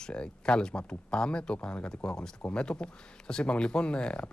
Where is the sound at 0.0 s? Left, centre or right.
Centre.